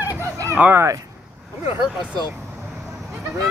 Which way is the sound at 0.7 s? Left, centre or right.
Right.